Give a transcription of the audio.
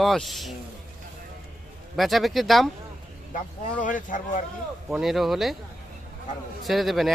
10। বেচা বিক্রির দাম? দাম 15 হলে ছাড়বো আর কি। 15 হলে ছাড়বো। ছেড়ে দেবেন।